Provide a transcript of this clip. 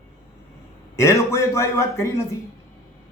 એ લોકોએ તો આવી વાત કરી નથી.